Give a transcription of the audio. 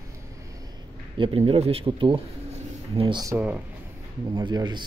E é a primeira vez que eu tô numa viagem.